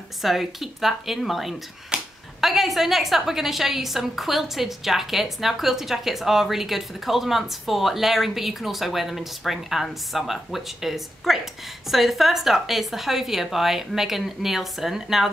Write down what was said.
So keep that in mind. Okay, so next up we're going to show you some quilted jackets. Now quilted jackets are really good for the colder months for layering, but you can also wear them into spring and summer, which is great. So the first up is the Hovea by Megan Nielsen. Now